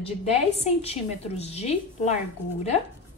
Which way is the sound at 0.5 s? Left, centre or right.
Centre.